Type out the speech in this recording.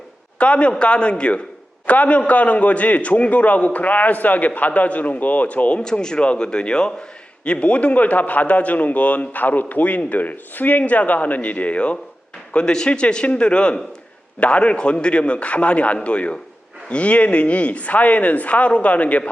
까면 까는 겨. 까면 까는 거지 종교라고 그럴싸하게 받아주는 거 저 엄청 싫어하거든요. 이 모든 걸 다 받아주는 건 바로 도인들, 수행자가 하는 일이에요. 그런데 실제 신들은 나를 건드리면 가만히 안 둬요. 이에는 이, 사에는 사로 가는 게.